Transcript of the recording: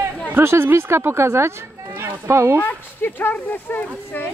Proszę z bliska pokazać. Połów. Patrzcie, czarne serce.